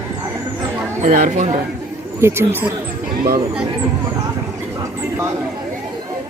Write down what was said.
అది ఆరు ఫోన్ రా. HM sir. బాగా.